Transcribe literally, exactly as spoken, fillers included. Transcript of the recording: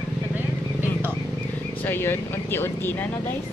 Ano yun? Pinto. So, yun. Unti-unti na, no, guys?